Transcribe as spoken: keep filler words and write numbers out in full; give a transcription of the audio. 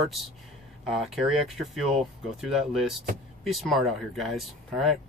Uh, carry extra fuel, go through that list. Be smart out here, guys. All right.